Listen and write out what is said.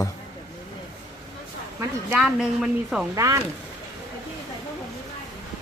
มันอีกด้านหนึ่งมันมีสองด้าน